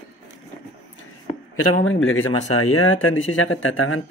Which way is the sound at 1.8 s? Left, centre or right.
Left.